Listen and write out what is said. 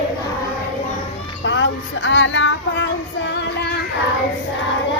पाऊस आला, पाऊस आला.